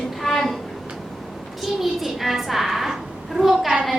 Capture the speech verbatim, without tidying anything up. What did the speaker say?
ทุกท่าน ที่มีจิตอาสา ร่วมกันอ